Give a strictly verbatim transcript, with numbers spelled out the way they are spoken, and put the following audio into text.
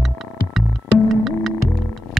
(no speech)